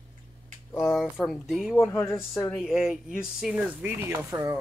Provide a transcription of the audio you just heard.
From D178, you've seen this video from.